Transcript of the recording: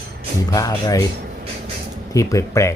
มีพระอะไร ที่แปลก